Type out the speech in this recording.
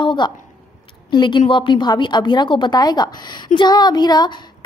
होगा, लेकिन वो अपनी भाभी अभीरा को बताएगा। जहां अभीरा